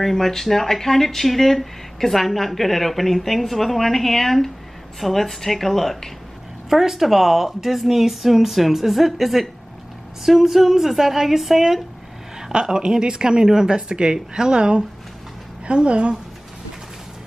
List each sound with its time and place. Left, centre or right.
0.0 s speech: centre
6.7 s speech: centre
12.5 s speech: right